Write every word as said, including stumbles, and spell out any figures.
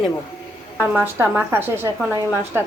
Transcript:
নেব। আর মাছটা মাখা শেষ, এখন আমি মাছটা।